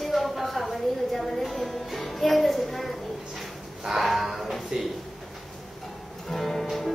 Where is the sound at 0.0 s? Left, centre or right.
Centre.